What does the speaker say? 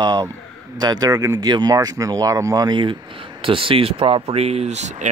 That they're going to give Marshmann a lot of money to seize properties.